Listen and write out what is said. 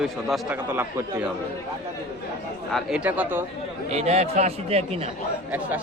210 টাকা তো লাভ করতেই হবে। আর এটা কত? এটা 180 টাকা কিনা। 180।